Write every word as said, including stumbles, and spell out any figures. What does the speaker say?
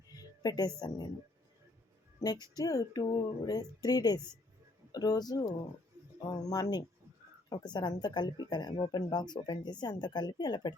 పెట్టేస్తాను నేను. Next two days three days రోజు మార్నింగ్ ఒకసారి అంతా కలిపి open box open చేసి అంతా కలిపి అలా పెడతాను.